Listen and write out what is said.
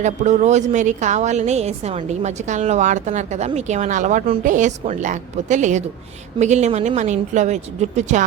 అప్పుడు రోజ్మేరీ కావాలనే వేసామండి. ఈ మధ్యకాలంలో వాడుతున్నారు కదా, మీకు ఏమైనా అలవాటు ఉంటే వేసుకోండి, లేకపోతే లేదు. మిగిలినవన్నీ మన ఇంట్లో జుట్టు.